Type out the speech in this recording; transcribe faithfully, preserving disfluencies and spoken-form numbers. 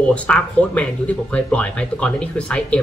สตาฟโค้ชแมนยูที่ผมเคยปล่อยไปก่อนหน้านี้คือไซส์ M.